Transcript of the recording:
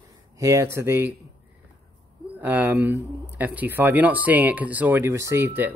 Here to the FT5. You're not seeing it because it's already received it.